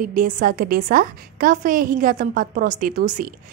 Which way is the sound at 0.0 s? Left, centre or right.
Right.